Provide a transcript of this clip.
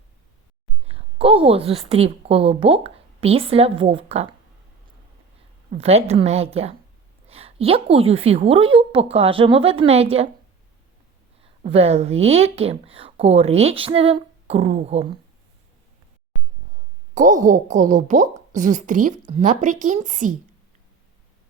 Кого зустрів колобок після вовка? Ведмедя. Якою фігурою покажемо ведмедя? Великим коричневим кругом. Кого колобок зустрів наприкінці?